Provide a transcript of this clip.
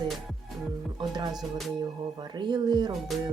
Одразу вони його варили, робили.